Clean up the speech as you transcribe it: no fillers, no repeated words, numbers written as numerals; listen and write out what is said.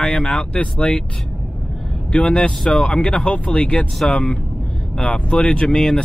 I am out this late doing this, so I'm gonna hopefully get some footage of me in the